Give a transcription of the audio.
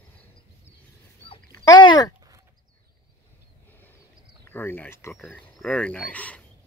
Over. Very nice, Booker. Very nice.